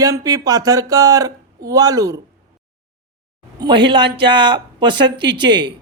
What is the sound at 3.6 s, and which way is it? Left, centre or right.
Speech, centre.